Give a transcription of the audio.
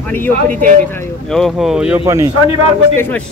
अनि यो पनि त्यहीभित्र यो। ओहो, यो पनि। त्यसमा।